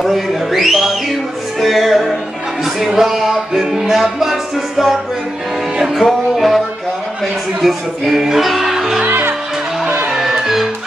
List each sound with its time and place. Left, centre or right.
0.0 s speech: centre
2.9 s music: centre
5.9 s music: centre
7.6 s music: centre
9.0 s music: right
10.0 s music: centre